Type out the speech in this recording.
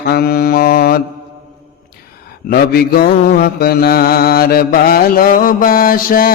মুহাম্মদ। নবী গো আপনার ভালোবাসা।